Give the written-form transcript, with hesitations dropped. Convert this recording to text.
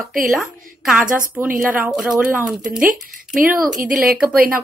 ఇలా కాజా స్పూన్ ఇలా రోల్లా ఉంటుంది. మీరు ఇది లేకపోయినా.